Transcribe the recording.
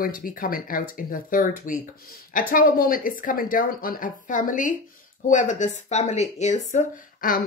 Going to be coming out in the third week. A tower moment is coming down on a family, whoever this family is.